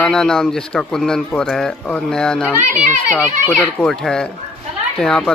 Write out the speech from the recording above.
पुराना नाम जिसका कुंदनपुर है और नया नाम जिसका कुदरकोट है। तो यहाँ पर